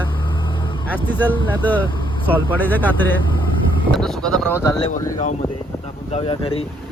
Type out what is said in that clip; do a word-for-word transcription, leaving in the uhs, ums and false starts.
असती चल, नाही तर सॉल पडायचं कात्रे. आता सुखाचा प्रवास झालेला आहे बोरवली गावामध्ये. आता आपण जाऊया घरी.